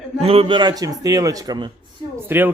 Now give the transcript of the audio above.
Ну, выбирать чем? Стрелочками. Все. Стрелка.